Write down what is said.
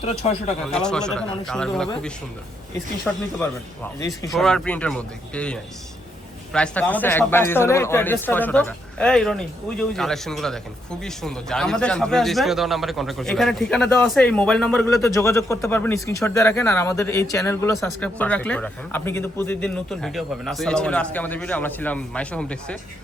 মাত্র 600 টাকা। কালারগুলো দেখেন, অনেক সুন্দর হবে। কালারগুলো খুবই সুন্দর। স্ক্রিনশট নিতে পারবেন, এই যে স্ক্রিনশট। ফ্লোরাল প্রিন্টের মধ্যে, very nice. Price থাকতেছে আমাদের শপে আসতে হলে একবারে রিজনেবল, অনলি একটু অ্যাড্রেসটা দেন তো। 600 টাকা। এই রনি, ওই যে কালেকশনগুলো দেখেন, খুবই সুন্দর। যারা নিতে চান আমাদের শপে আসবেন। দ্রুত স্ক্রিনে দেওয়া নাম্বারে কন্ট্যাক্ট করে এখানে ঠিকানা দেওয়া আছে, এই মোবাইল নাম্বারগুলোতে যোগাযোগ করতে পারবেন, স্ক্রিনশট দিয়ে রাখেন। আর আমাদের এই চ্যানেলগুলো সাবস্ক্রাইব করে রাখলে করে রাখেন। আপনি কিন্তু প্রতিদিন নতুন ভিডিও পাবেন। আসসালামু তো এই ছিল আলাইকুম। আজকে আমাদের ভিডিও। আমরা ছিলাম মাইশা হোম টেক্সে।